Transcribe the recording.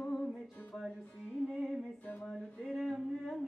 में छुपा लूं, सीने में समा लूं, तेरे अंग अंग।